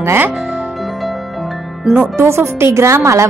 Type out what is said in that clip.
250 gram அளவு.